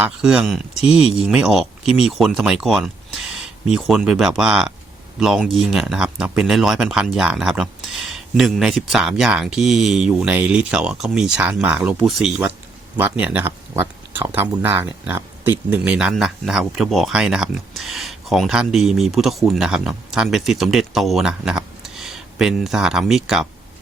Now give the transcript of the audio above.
เครื่องที่ยิงไม่ออกที่มีคนสมัยก่อน มีคนไปแบบว่า ลองยิงอะนะครับเป็นร้อยๆพันๆอย่างนะครับเนาะ1 ใน 13อย่างที่อยู่ใน list เขาก็มีชานหมากหลวงปู่ศรีวัดเนี่ยนะครับ วัดเขาถ้ำบุญนาคเนี่ยนะครับ ติดหนึ่งในนั้นนะครับผมจะบอกให้นะครับ ของท่านดีมีพุทธคุณนะครับเนาะท่านเป็นศิษย์สมเด็จโตนะครับ เป็นสหธรรมิกกับ